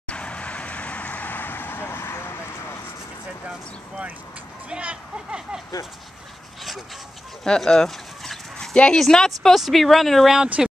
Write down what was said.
Uh-oh. Yeah, he's not supposed to be running around too